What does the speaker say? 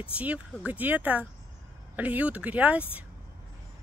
Где-то льют грязь.